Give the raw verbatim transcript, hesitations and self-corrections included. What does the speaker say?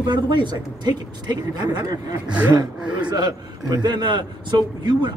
Out of the way. It's like, take it, just take it, have it, have it. Yeah, it was. Uh, but then, uh, so you went.